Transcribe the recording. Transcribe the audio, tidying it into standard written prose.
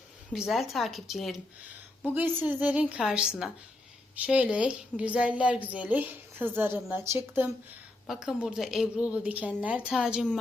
Güzel takipçilerim. Bugün sizlerin karşısına şöyle güzeller güzeli kızlarımla çıktım. Bakın burada ebrulu dikenler tacım.